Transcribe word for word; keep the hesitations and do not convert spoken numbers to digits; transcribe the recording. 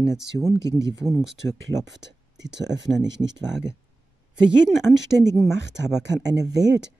Nation gegen die Wohnungstür klopft, die zu öffnen ich nicht wage. Für jeden anständigen Machthaber kann eine Welt,